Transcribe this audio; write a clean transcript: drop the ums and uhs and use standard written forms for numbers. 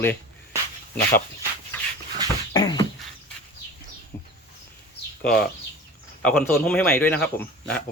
เลย นะครับ ก็ เอาคอนโซลหุ้มให้ใหม่ด้วยนะครับผมนะฮะ